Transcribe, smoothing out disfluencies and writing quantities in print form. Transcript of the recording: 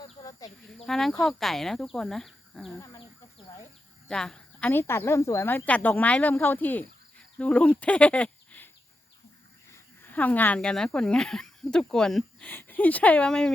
เราแต่งกิ่งบง อันนั้นข้อไก่นะทุกคนนะ มันจะสวย จ้ะอันนี้ตัดเริ่มสวยมาจัดดอกไม้เริ่มเข้าที่ ดูลุงเต้ ทำงานกันนะคนงาน ทุกคน ไม่ใช่ว่าไม่